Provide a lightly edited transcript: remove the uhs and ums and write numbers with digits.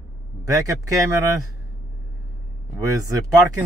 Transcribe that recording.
Backup camera with the parking.